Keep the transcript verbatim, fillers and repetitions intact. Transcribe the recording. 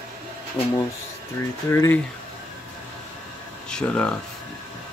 Almost three thirty. Shut off.